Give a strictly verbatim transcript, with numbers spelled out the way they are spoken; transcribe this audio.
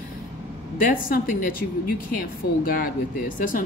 That's something that you, you can't fool God with this. That's what I'm